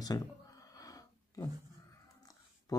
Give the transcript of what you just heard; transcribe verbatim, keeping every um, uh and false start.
Zero. Okay.